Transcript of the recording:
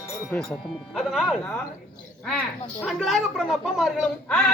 அதனால் ஆண்களாக பிறந்த அப்பமார்களும்.